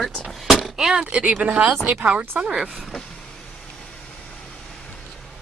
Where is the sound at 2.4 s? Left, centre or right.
Centre.